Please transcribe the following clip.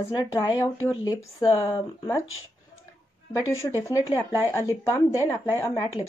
Does not dry out your lips much, but you should definitely apply a lip balm, then apply a matte lipstick.